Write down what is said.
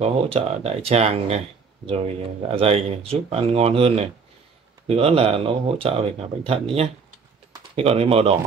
Có hỗ trợ đại tràng này, rồi dạ dày này, giúp ăn ngon hơn này. Nữa là nó hỗ trợ về cả bệnh thận đấy nhé. Thế còn cái màu đỏ.